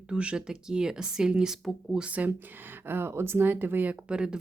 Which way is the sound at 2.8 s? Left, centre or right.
Right.